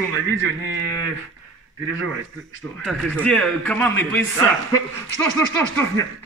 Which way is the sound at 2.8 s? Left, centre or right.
Centre.